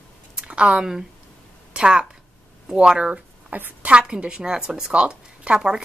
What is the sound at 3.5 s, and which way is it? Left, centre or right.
Speech, right.